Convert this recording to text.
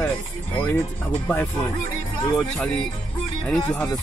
or anything, I go buy phone. Because Charlie, I need to have a.